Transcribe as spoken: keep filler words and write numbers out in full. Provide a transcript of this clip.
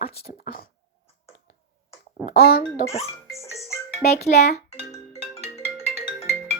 Açtım. Al. on dokuz. Bekle.